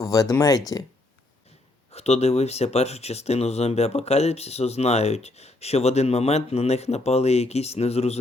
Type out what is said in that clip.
Ведмеді. Хто дивився першу частину зомбі-апокаліпсису, знають, що в один момент на них напали якісь незрозумілі.